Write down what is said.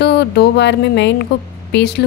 तो दो बार में मैं इनको पीस लूँ।